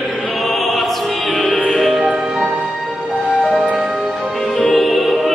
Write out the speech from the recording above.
Nație.